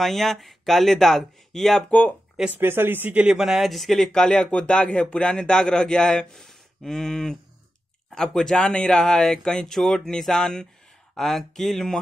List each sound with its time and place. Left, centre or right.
0.0 s speech: centre
1.9 s speech: left
2.5 s speech: right
3.4 s speech: centre
4.5 s speech: left
11.1 s speech: centre